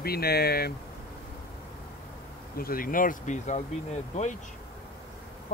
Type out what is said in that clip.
Albine, cum să zic, nurse bees, albine doici.